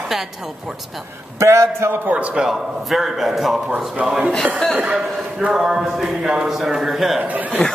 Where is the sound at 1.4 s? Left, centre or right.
Right.